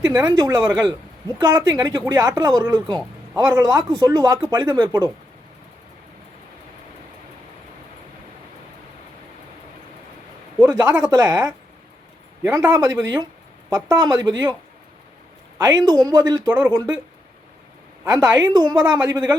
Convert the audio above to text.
நிறைஞ்சு உள்ளவர்கள். முக்காலத்தையும் கணிக்கக்கூடிய ஆற்றல் அவர்கள் இருக்கும். அவர்கள் வாக்கு சொல்லு வாக்கு பலிதம் ஏற்படும். ஒரு ஜாதகத்தில் இரண்டாம் அதிபதியும் 10ஆம் அதிபதியும் 5 9 தொடர்பு கொண்டு அந்த 5 9ஆம் அதிபதிகள்.